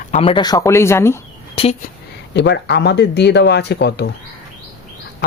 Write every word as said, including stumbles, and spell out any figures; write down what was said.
আমরা এটা সকলেই জানি, ঠিক? এবার আমাদের দিয়ে দেওয়া আছে কত?